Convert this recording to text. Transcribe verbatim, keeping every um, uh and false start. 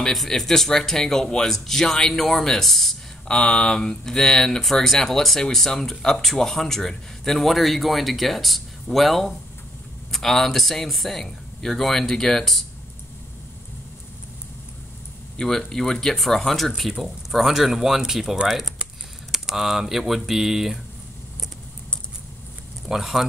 If, if this rectangle was ginormous, um, then, for example, let's say we summed up to a hundred, then what are you going to get? Well, um, the same thing. You're going to get, you would, you would get for a hundred people, for a hundred and one people, right? Um, it would be one hundred.